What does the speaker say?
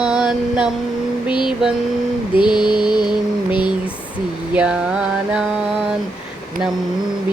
நம்பி வந்தேன் மெய்சியானான் நம்பி.